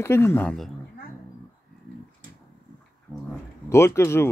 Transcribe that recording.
Не надо. Только живые.